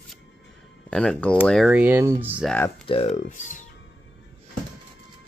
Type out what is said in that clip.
And a Galarian Zapdos.